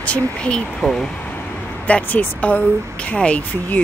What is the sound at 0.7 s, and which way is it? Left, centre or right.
Speech, centre.